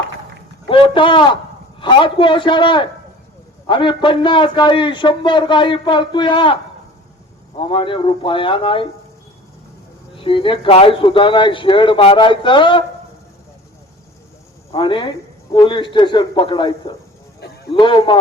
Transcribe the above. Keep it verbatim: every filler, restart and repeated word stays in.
गोटा हाच गोशाळा आहे. आम्ही पन्नास गाई, शंभर गाई पाळतोया. आम्हाला रुपया नाही, शिने काय सुद्धा नाही. शेड मारायचं आणि पोलीस स्टेशन पकडायचं. लो.